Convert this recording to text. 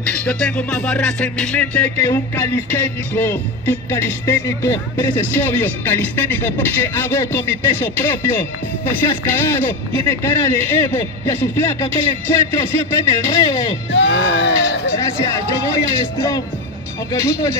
Yo tengo más barras en mi mente que un calisténico. Un calisténico, pero eso es obvio, calisténico porque hago con mi peso propio. No seas cagado, tiene cara de Evo y a su flaca me la encuentro siempre en el rebo. Gracias, yo voy al Strong, aunque algunos le